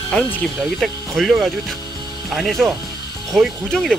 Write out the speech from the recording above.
안 움직입니다. 여기 딱 걸려가지고 딱 안에서 거의 고정이 돼.